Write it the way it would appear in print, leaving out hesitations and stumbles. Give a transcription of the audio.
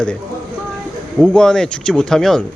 돼. 5구 안에 죽지 못하면.